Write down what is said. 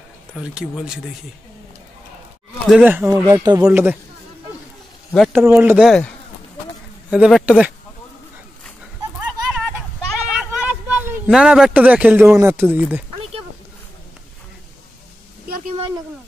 তারপরে কি বলছি দেখি। দে দে আমার ব্যাটটার বলটা দে, ব্যাটটার বলটা দে, দে ব্যাটটা দে। না না ব্যাটটা দে, খেলতে দেবো না তো, দিকে দে।